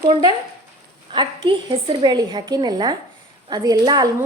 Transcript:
ಕೊಂಡ ಅಕ್ಕಿ ಹೆಸರು ಬೇಳೆ ಹಾಕಿನೆಲ್ಲ, ಅದು ಎಲ್ಲ ಆಲ್ಮೋಸ್ಟ್.